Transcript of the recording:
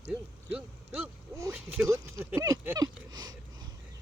ดึงดึงดึงอุ้ยหลุด